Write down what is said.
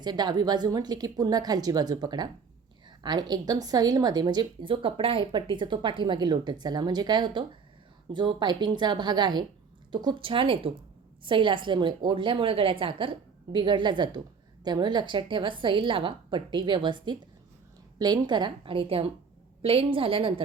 डावी बाजू म्हटली की पुन्हा खालची बाजू पकडा आणि एकदम सैलमध्ये, म्हणजे जो कपडा आहे पट्टीचा तो पाठीमागे लोटत चला. म्हणजे काय होतं, जो पायपिंगचा भाग आहे तो खूप छान येतो. सैल असल्यामुळे, ओढल्यामुळे गळ्याचा आकार बिघडला जातो. त्यामुळे लक्षात ठेवा, सैल लावा, पट्टी व्यवस्थित प्लेन करा आणि त्या प्लेन झाल्यानंतर.